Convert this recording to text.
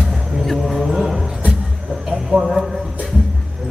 มันแอคว่างั้น